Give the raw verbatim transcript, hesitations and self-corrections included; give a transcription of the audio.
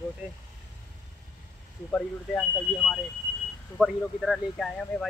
थे, super hero थे uncle जी हमारे, सुपर हीरो की तरह लेके आए हमें भाई।